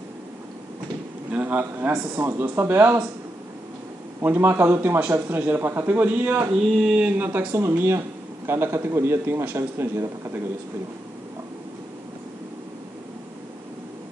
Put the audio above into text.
Essas são as duas tabelas, onde o marcador tem uma chave estrangeira para a categoria e na taxonomia cada categoria tem uma chave estrangeira para a categoria superior. Tá.